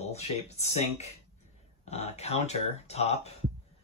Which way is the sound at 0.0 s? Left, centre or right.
Left.